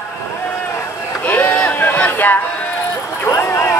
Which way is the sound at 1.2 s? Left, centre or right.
Left.